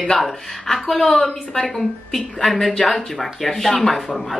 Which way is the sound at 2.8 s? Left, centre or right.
Centre.